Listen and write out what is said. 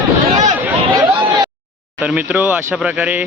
तर मित्रो, अशा प्रकारे.